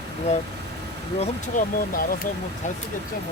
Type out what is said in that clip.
누가 훔쳐가면 알아서 뭐 잘 쓰겠죠. 뭐.